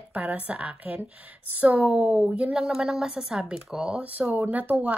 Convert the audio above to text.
Para sa akin. So, yun lang naman ang masasabi ko. So, natuwa.